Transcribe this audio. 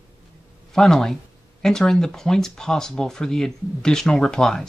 Finally, enter in the points possible for the additional replies.